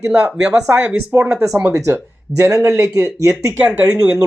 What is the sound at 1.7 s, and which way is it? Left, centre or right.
Speech, right.